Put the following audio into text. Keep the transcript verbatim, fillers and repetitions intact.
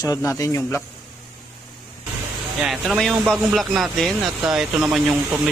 Sunod natin yung block. Yan, ito naman yung bagong block natin at uh, ito naman yung tornilyo.